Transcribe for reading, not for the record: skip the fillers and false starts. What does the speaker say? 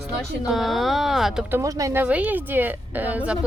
Наші номера. А, тобто можна і на виїзді Да, можна.